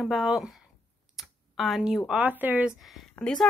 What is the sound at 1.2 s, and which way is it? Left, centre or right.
Computer keyboard, centre.